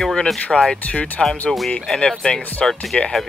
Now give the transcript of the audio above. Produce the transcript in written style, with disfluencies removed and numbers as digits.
We're gonna try 2 times a week, and if things start to get heavy,